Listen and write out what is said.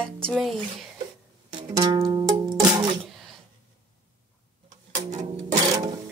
Back to me.